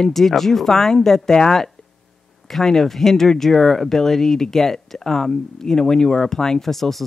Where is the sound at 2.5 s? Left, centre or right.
Centre.